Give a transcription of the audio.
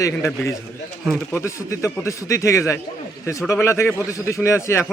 এখানটা ব্রিজ হবে, কিন্তু প্রতিশ্রুতি তো প্রতিশ্রুতি থেকে যায়। সেই ছোটোবেলা থেকে প্রতিশ্রুতি শুনে আসছি এখন।